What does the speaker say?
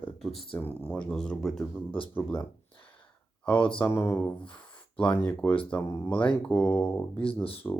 Тут з цим можна зробити без проблем. А от саме в плані якогось там маленького бізнесу.